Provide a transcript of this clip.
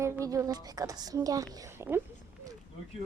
Videoları pek atasım gelmiyor benim.